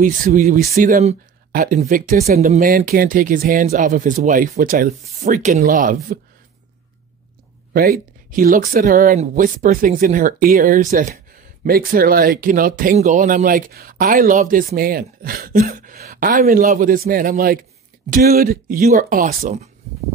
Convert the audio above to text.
We see them at Invictus, and the man can't take his hands off of his wife, which I freaking love. Right? He looks at her and whispers things in her ears that makes her, like, you know, tingle. And I'm like, I love this man. I'm in love with this man. I'm like, dude, you are awesome.